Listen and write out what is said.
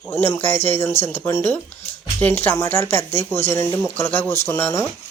నిమ్మకాయ సైజు చింతపండు, 2 టమాటాలు పెద్దవి కోసానండి, ముక్కలుగా కోసుకున్నాను.